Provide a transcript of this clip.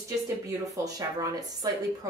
It's just a beautiful chevron. It's slightly